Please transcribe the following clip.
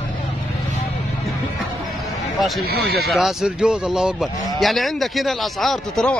كاسر جوز يا كاسر جوز، الله أكبر. يعني عندك هنا الأسعار تتراوح.